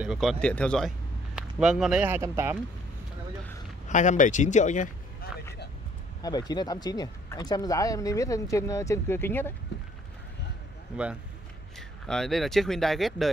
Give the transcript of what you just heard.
Để bà con tiện theo dõi. Vâng, con đấy 280, 279 triệu anh ơi. 279 hay 89 nhỉ? Anh xem giá em đi biết trên kính hết đấy. Vâng. Đây là chiếc Hyundai Getz đời.